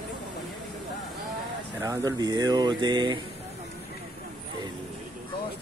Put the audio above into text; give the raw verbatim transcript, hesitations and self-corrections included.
Grabando el video de el